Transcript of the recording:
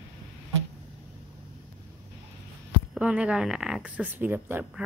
If only I got an axe to speed up that.